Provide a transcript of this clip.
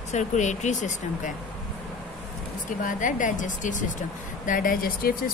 Circulatory system का है। उसके बाद है digestive system. The digestive